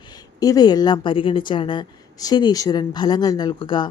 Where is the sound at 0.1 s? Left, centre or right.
Centre.